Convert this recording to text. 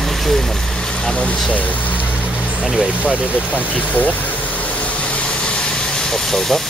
The German and on sale. Anyway, Friday the 24th October.